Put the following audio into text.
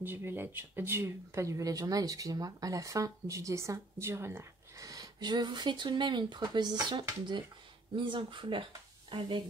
Du bullet, pas du bullet journal, excusez-moi, à la fin du dessin du renard. Je vous fais tout de même une proposition de mise en couleur avec.